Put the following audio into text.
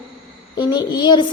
ഇനി ഈ ഒരു